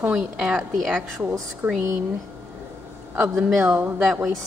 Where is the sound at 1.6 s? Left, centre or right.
Right.